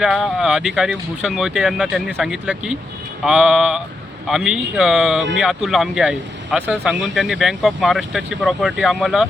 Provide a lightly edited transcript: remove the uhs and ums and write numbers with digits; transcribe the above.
अधिकारी भूषण मोहिते यांना त्यांनी सांगितलं की मी अतुल लामगे आहे असं सांगून त्यांनी बँक ऑफ महाराष्ट्राची प्रॉपर्टी आम्हाला.